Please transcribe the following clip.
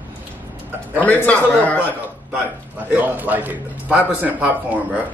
I mean, it's not bad. Like I don't like it. 5% popcorn, bro.